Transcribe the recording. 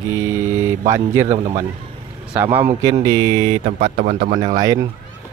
Lagi banjir teman-teman. Sama mungkin di tempat teman-teman yang lain.